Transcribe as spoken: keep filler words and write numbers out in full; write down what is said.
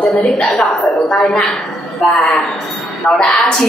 Titanic đã gặp phải một tai nạn và nó đã chìm.